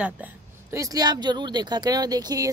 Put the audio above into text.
जाता है, तो इसलिए आप ज़रूर देखा करें। और देखिए ये।